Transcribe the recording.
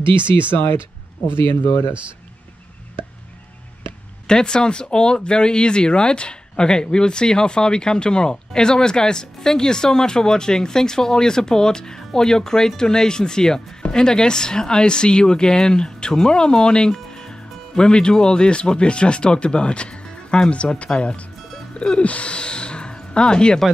DC side of the inverters. That sounds all very easy, right? Okay, we will see how far we come tomorrow. As always, guys, thank you so much for watching. Thanks for all your support, all your great donations here. And I guess I see you again tomorrow morning when we do all this, what we just talked about. I'm so tired. Ah, here, by